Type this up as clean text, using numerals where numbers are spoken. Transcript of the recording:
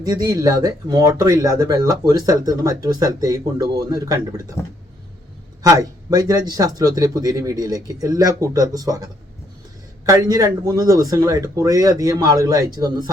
വൈദ്യുതി ഇല്ലാതെ, മോട്ടോർ ഇല്ലാതെ വെള്ളം ഒരു സ്ഥലത്ത് നിന്ന് മറ്റൊരു സ്ഥലത്തേക്ക് കൊണ്ടുപോകുന്ന ഒരു കണ്ടുപിടുത്തം. ഹായ്, ബൈജുരാജ് ശാസ്ത്രലോകത്തിലെ പുതിയൊരു വീഡിയോയിലേക്ക് എല്ലാ കൂട്ടുകാർക്കും സ്വാഗതം. കഴിഞ്ഞ 2-3 ദിവസങ്ങളായിട്ട് കുറേ അധികം ആളുകൾ അയച്ചു തന്ന